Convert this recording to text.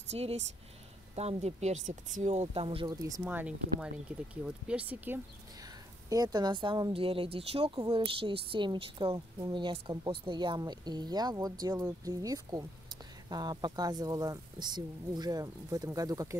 Там, где персик цвел, там уже вот есть маленькие-маленькие такие вот персики. Это на самом деле дичок, выросший из семечка у меня с компостной ямы. И я вот делаю прививку. Показывала уже в этом году, как я